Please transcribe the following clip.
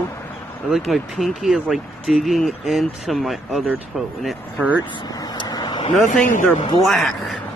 Like my pinky is like digging into my other toe and it hurts. Another thing, they're black.